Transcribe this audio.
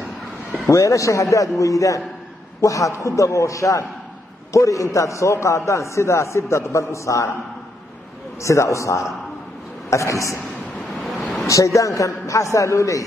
Weelasha haddaad weydaan, waxaad ku dabooshaan qori intaad soo qaadaan, sidaa si dadban u saara, sidaa u saara afkiisa. Shaydaankan maxaa saa loo leeyahay?